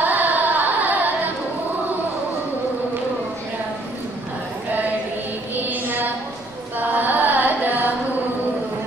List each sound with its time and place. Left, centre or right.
0.0 s carnatic music: right
5.5 s music: right
6.8 s carnatic music: right